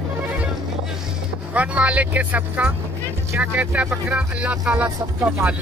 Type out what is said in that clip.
कौन मालिक है सबका? क्या कहता है बकरा? अल्लाह ताला सबका मालिक।